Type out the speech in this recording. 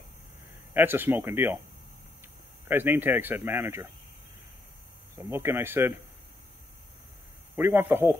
That's a smoking deal. Guy's name tag said manager. So I'm looking, I said, what do you want for the whole